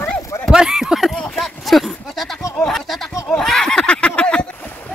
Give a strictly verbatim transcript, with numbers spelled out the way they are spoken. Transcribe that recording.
Waray, waray. Shoot.